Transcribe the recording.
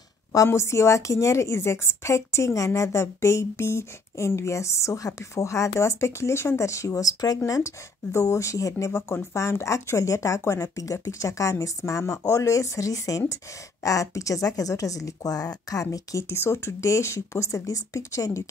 Wamucie wa Kinyeri is expecting another baby and we are so happy for her. There was speculation that she was pregnant, though she had never confirmed. Actually, hata hakuwa anapiga picture kama amesimama. Always recent picture zake zote zilikuwa kama ameketi. So today she posted this picture and you